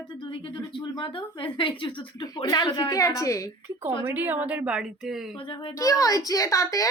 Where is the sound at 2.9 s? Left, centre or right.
Left.